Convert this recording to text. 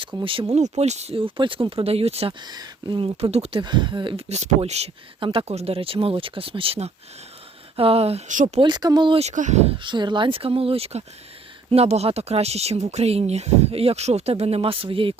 Польському, ну, в польському продаються продукти з Польщі. Там також, до речі, молочка смачна. Що польська молочка, що ірландська молочка набагато краще, ніж в Україні, якщо в тебе нема своєї.